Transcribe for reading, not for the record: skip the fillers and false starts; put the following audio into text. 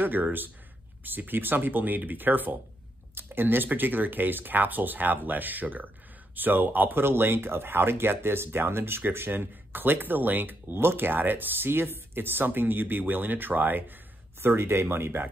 Sugars, some people need to be careful. In this particular case, capsules have less sugar. So I'll put a link of how to get this down in the description. Click the link, look at it, see if it's something that you'd be willing to try. 30-day money back.